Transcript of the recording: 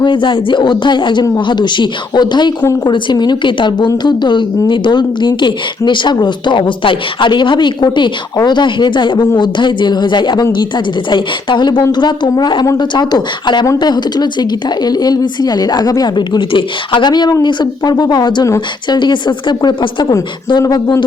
হয়ে যায় যে অধ্যায় একজন মহাদোষী, অধ্যায় খুন করেছে মিনুকে তার বন্ধু দলকে নেশাগ্রস্ত অবস্থায়। আর এভাবেই কোর্টে অরোধা হেরে যায় এবং অধ্যায় জেল হয়ে যায় এবং গীতা যেতে চায়। তাহলে বন্ধুরা, তোমরা এমনটা চাও তো? আর এমনটাই হতে চলেছে গীতা LLB সিরিয়ালের আগামী আপডেটগুলিতে। আগামী এবং নেক্সট পর্ব পাওয়ার জন্য চ্যানেলটিকে সাবস্ক্রাইব করে পাশে থাকুন। ধন্যবাদ বন্ধু।